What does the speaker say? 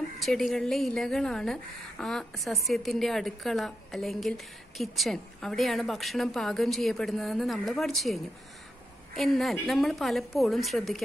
ചെടികളിലെ ഇലകളാണ് ആ സസ്യത്തിന്റെ അടുക്കള അല്ലെങ്കിൽ കിച്ചൺ, അവിടെയാണ് ഭക്ഷണം പാകം ചെയ്യപ്പെടുന്നതെന്ന് നമ്മൾ പഠിച്ചു കഴിഞ്ഞു. എന്നാൽ നമ്മൾ പലപ്പോഴും ശ്രദ്ധിക്കാ.